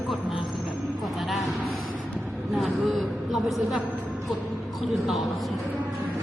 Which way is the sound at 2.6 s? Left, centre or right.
Centre.